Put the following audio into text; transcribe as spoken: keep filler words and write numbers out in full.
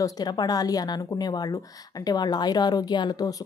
స్థిరపడాలి అని అనుకునే వాళ్ళు, అంటే వాళ్ళ ఆయురారోగ్యాలతో.